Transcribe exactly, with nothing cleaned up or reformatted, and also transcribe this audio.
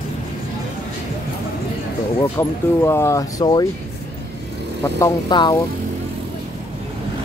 So welcome to uh, Soi Patong Tao.